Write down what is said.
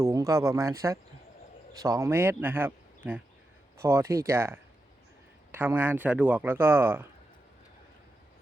สูงก็ประมาณสัก 2 เมตรนะครับนะ พอที่จะ ทำงานสะดวกแล้วก็